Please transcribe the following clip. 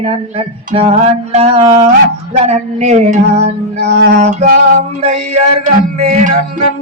நன்னன் நான்னா நன்னே நான்னா. தாந்தையர் தன்னே நன்னன்.